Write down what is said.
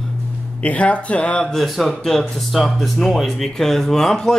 You have to have this hooked up to stop this noise, because when I'm